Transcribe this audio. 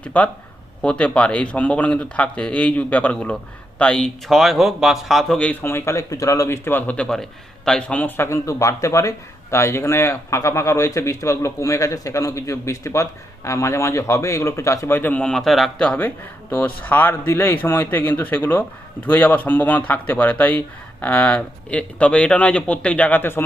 বৃষ্টিপাত হতে পারে, এই সম্ভাবনা কিন্তু থাকছে এই ব্যাপারগুলো। তাই 6 হোক বা 7 হোক, এই সময়কালে একটু জোরালো বৃষ্টিপাত হতে পারে, তাই সমস্যা কিন্তু বাড়তে পারে। তাই যেখানে ফাঁকা ফাঁকা রয়েছে, বৃষ্টিপাতগুলো কমে গেছে, সেখানেও কিছু বৃষ্টিপাত মাঝে মাঝে হবে। এগুলো একটু চাষি ভাইদের মাথায় রাখতে হবে। তো সার দিলে এই সময়তে কিন্তু সেগুলো ধুয়ে যাওয়ার সম্ভাবনা থাকতে পারে। তাই তবে এটা নয় যে প্রত্যেক জায়গাতে।